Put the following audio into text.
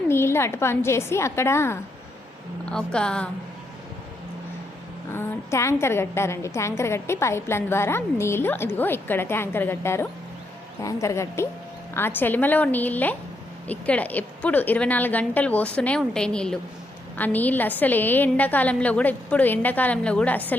నీళ్ళు అటు పని చేసి అక్కడ ఒక ట్యాంకర్ కట్టారండి. ట్యాంకర్ కట్టి పైప్ లైన్ ద్వారా నీళ్ళు, ఇదిగో ఇక్కడ ట్యాంకర్ కట్టారు. ట్యాంకర్ కట్టి ఆ చెలిమలో నీళ్ళే ఇక్కడ ఎప్పుడు 24 గంటలు పోస్తూనే ఉంటాయి నీళ్ళు. ఆ నీళ్ళు అస్సలు ఏ ఎండాకాలంలో కూడా, ఇప్పుడు ఎండాకాలంలో కూడా అస్సలు.